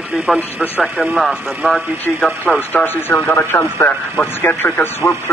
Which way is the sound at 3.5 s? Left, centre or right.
Left.